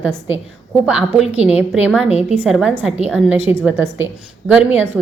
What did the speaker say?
असते. खूप आपुलकीने, प्रेमाने ती सर्वांसाठी अन्न शिजवत असते. गरमी असू.